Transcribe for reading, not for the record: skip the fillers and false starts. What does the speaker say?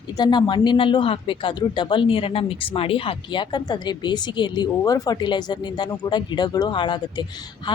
ಇದನ್ನು ಮಣ್ಣಿನಲ್ಲೂ ಹಾಕಬೇಕಾದ್ರೂ ಡಬಲ್ ನೀರನ್ನು ಮಿಕ್ಸ್ ಮಾಡಿ ಹಾಕಿ. ಯಾಕಂತಂದರೆ ಬೇಸಿಗೆಯಲ್ಲಿ ಓವರ್ ಫರ್ಟಿಲೈಸರ್ನಿಂದನೂ ಕೂಡ ಗಿಡಗಳು ಹಾಳಾಗುತ್ತೆ.